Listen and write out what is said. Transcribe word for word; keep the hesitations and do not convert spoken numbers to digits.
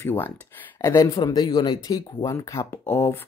You want. And then from there, you're gonna take one cup of